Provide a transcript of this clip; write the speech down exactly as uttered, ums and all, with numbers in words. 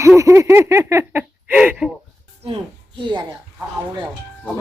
อืมเฮียแล้วเขาเอาแล้ว